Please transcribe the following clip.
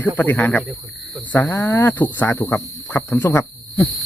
คือปาฏิหาริย์ครับ สาธุสาธุครับครับท่านผู้ชมครับ